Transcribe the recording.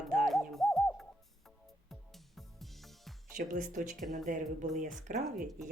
Завданням. Щоб листочки на дереві були яскраві і